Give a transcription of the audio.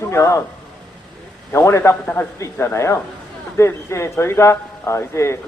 병원에다 부탁할 수도 있잖아요. 근데 이제 저희가 이제.